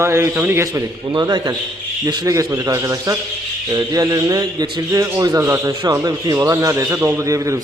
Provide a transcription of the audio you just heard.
E vitamini geçmedik. Bunlar derken yeşile geçmedik arkadaşlar. Diğerlerine geçildi. O yüzden zaten şu anda bütün yuvalar neredeyse doldu diyebilirim.